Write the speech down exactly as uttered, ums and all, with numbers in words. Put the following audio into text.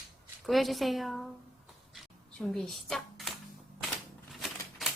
보여주세요. 준비 시작!